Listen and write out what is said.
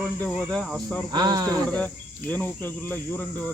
ಅಂಗಡಿ ಹೋದೆ, 10,000 ರೂಪಾಯಿ ಔಷಧಿ ಹೊಡೆದೆ, ಏನೂ ಉಪಯೋಗ ಇಲ್ಲ. ಇವ್ರ ಅಂಗಡಿ.